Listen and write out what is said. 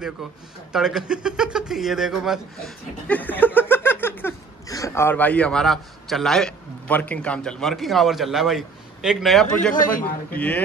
देखो तड़का, ये देखो मस्त। और भाई हमारा चल रहा है वर्किंग काम, चल वर्किंग आवर चल रहा है भाई। एक नया प्रोजेक्ट पर ये।